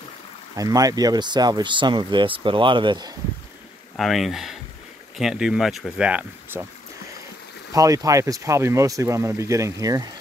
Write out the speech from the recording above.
I might be able to salvage some of this, but a lot of it, I mean, can't do much with that. So polypipe is probably mostly what I'm going to be getting here.